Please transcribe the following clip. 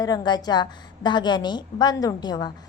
रंगाच्या धाग्याने बांधून ठेवा.